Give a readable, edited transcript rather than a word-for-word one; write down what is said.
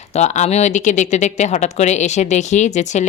তো আমি ওইদিকে দেখতে দেখতে হঠাৎ করে এসে দেখি যে ছেলে।